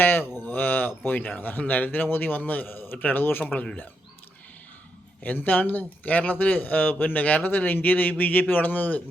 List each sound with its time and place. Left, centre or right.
0.0 s a sound: left
0.3 s a man's voice: left
5.2 s speech: left